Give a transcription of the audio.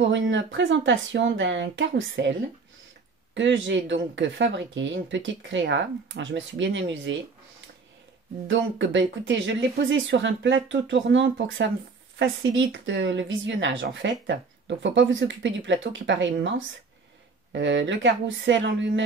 Pour une présentation d'un carrousel que j'ai donc fabriqué, une petite créa. Je me suis bien amusée. Donc, écoutez, je l'ai posé sur un plateau tournant pour que ça me facilite le visionnage en fait. Donc, faut pas vous occuper du plateau qui paraît immense. Le carrousel en lui-même.